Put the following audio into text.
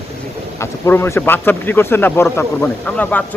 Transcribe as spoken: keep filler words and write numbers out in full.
আচ্ছা, পূর্ব বাচ্চা বিক্রি করছেন না বড় তার কোরবানি? আমরা বাচ্চা।